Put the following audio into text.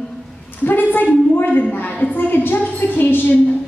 But it's like more than that. It's like a gentrification.